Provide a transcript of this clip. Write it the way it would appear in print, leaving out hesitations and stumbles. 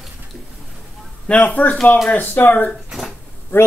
Now, first of all, we're going to start real